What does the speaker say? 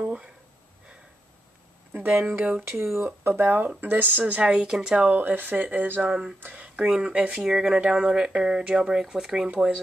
Then go to About. This is how you can tell if it is green, if you're going to download it or jailbreak with Greenpois0n.